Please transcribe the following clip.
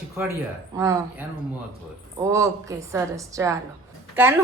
શીખવાડ્યા એનું મહત્વ છે. ઓકે, સરસ, ચાલો. કાનુ.